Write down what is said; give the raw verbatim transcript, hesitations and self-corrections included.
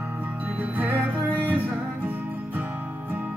You can hear the reasons.